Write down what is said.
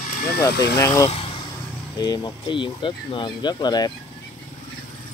Rất là tiềm năng luôn. Thì một cái diện tích nền rất là đẹp.